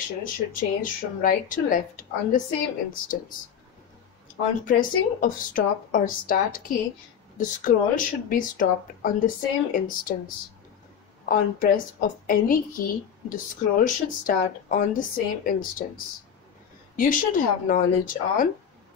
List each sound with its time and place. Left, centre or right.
0.0 s a woman's voice: left
4.6 s a woman's voice: left
16.9 s a woman's voice: left